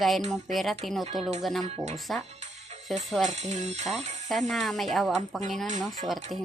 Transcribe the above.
Lagayan mong pera, tinutulugan ng pusa. Suswertihin ka. Sana may awa ang Panginoon, no? Swertihin.